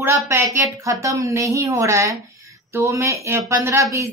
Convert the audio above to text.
पूरा पैकेट खत्म नहीं हो रहा है, तो मैं 15-20।